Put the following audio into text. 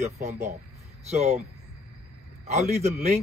A fun ball. So I'll leave the link.